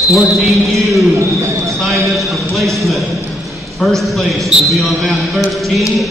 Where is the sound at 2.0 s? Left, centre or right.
Centre.